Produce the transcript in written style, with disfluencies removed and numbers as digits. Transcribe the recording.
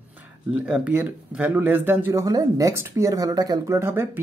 P এর value less than 0 হলে next P এর ভ্যালুটা ক্যালকুলেট হবে।